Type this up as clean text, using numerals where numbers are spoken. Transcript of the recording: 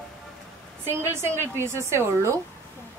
Single single പീസസേ ഉള്ളൂ.